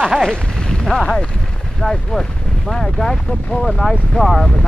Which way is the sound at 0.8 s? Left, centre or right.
Centre.